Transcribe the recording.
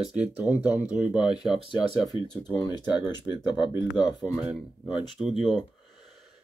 Es geht drunter und drüber. Ich habe sehr, sehr viel zu tun. Ich zeige euch später ein paar Bilder von meinem neuen Studio.